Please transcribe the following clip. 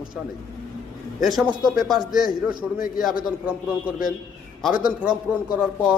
সমস্যা নেই। এ সমস্ত পেপারস দিয়ে হিরো শোরুমে গিয়ে আবেদন ফর্ম পূরণ করবেন। আবেদন ফর্ম পূরণ করার পর।